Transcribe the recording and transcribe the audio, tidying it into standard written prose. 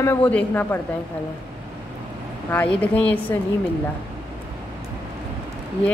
हमें वो देखना पड़ता है खाली। हाँ ये देखें, ये इससे नहीं मिल रहा। ये।